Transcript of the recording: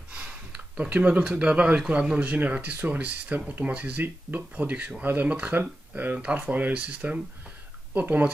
Donc كما قلت دابا غادي يكون عندنا ال généralités sur les systèmes automatisés de production. هذا مدخل نتعرفوا على les systèmes.